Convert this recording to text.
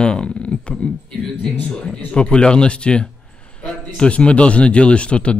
популярности. То есть мы должны делать что-то.